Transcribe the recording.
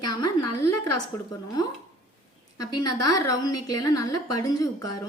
நல்ல கிராஸ் கொடுக்கணும். அப்படின்னா தான் ரவுண்ட் நெக்ல எல்லாம் நல்லா படிஞ்சு உட்காரும்.